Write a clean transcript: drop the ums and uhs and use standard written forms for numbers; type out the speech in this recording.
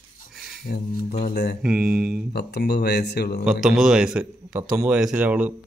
എന്താല്ലേ, 19 വയസ്സേ ഉള്ളൂ. 19 വയസ്സ്. 19 വയസ്സിൽ അവള്.